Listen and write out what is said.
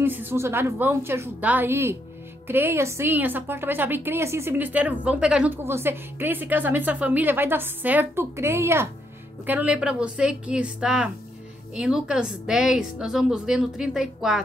Esses funcionários vão te ajudar aí. Creia sim, essa porta vai se abrir. Creia sim, esse ministério vão pegar junto com você. Creia, esse casamento, essa família vai dar certo. Creia. Eu quero ler para você que está em Lucas 10, nós vamos ler no 34.